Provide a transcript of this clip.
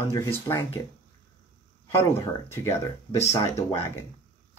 Under his blanket, huddled her together beside the wagon.